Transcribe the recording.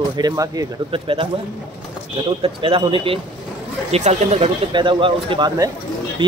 हिडिंबा के घटोत्कच पैदा हुआ। घटोत्कच पैदा होने के एक साल के अंदर घटोत्कच पैदा हुआ। उसके बाद में।